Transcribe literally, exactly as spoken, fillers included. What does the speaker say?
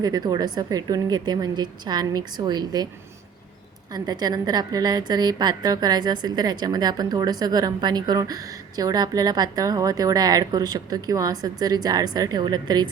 घेते, थोडंसं फेटून घेते, म्हणजे छान मिक्स होईल ते. आणि त्याच्यानंतर आपल्याला जर हे पातळ करायचं असेल तर ह्याच्यामध्ये आपण थोडंसं गरम पाणी करून जेवढं आपल्याला पातळ हवं तेवढं ॲड करू शकतो, किंवा असंच जरी जाडसर ठेवलं तरी.